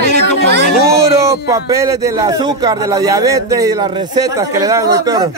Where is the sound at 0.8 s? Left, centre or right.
Centre.